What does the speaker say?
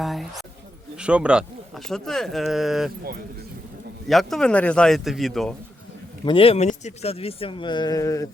Що, брат? А що ти? Як то ви нарізаєте відео? Мені 258.